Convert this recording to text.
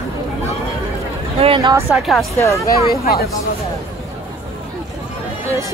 We're in Osaka still, very hot.